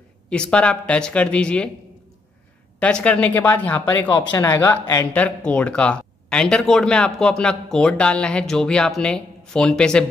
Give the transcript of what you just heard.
इस पर आप टच कर दीजिए। टच करने के बाद यहाँ पर एक ऑप्शन आएगा एंटर कोड का। एंटर कोड में आपको अपना कोड डालना है जो भी आपने फ़ोनपे से।